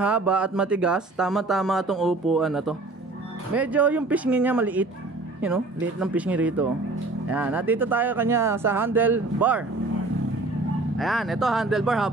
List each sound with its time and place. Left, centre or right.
0.0 s speech: centre
11.0 s speech: centre